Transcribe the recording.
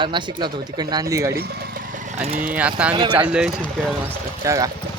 नाशिकला होतो, तिकडनं आणली गाडी आणि आता आम्ही चाललोय शिंदखेड्याला मस्त. त्या का.